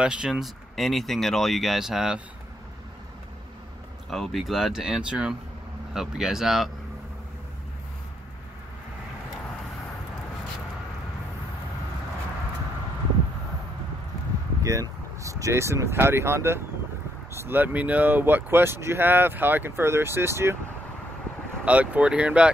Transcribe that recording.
Questions, anything at all you guys have, I will be glad to answer them, help you guys out. Again, it's Jason with Howdy Honda. Just let me know what questions you have, how I can further assist you. I look forward to hearing back.